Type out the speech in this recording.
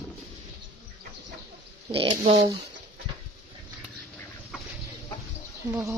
ແດດບໍ່